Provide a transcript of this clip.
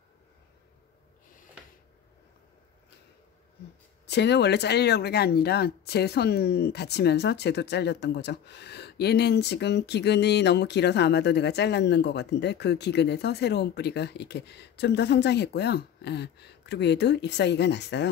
쟤는 원래 잘리려고 게 아니라 제 손 다치면서 쟤도 잘렸던 거죠. 얘는 지금 기근이 너무 길어서 아마도 내가 잘랐는 것 같은데 그 기근에서 새로운 뿌리가 이렇게 좀 더 성장했고요. 그리고 얘도 잎사귀가 났어요.